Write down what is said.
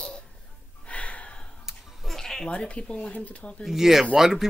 Why do people want him to talk in Yeah, why do people